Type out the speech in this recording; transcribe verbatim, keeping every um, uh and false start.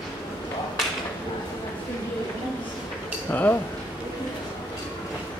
Ah.